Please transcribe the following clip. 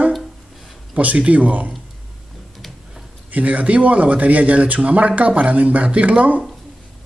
Positivo y negativo. A la batería ya le he hecho una marca para no invertirlo.